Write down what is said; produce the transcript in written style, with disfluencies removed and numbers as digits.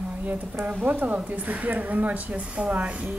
Я это проработала. Вот если первую ночь я спала и